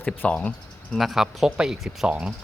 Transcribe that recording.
12 นะครับ พกไปอีก 12